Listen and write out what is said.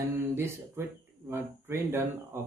And this train done of.